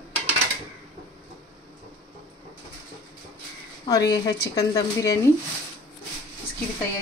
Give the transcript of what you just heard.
और ये है चिकन दम बिरयानी, इसकी भी तैयारी।